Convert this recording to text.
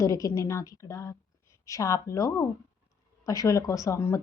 దొరికింది నాకు ఇక్కడ షాప్లో పశువుల కోసం.